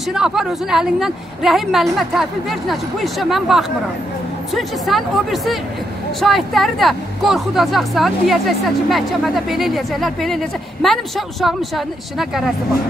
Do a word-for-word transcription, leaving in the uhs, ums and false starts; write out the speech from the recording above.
İşini apar özün əlindən Rəhim müəllimə təhvil ver ki, bu işə mən baxmıram. Çünki sən o birisi şahidləri də qorxudacaqsan, deyəcəksən ki, məhkəmədə belə eləyəcəklər, belə eləyəcək. Mənim uşağım işinə qərəzli baxır.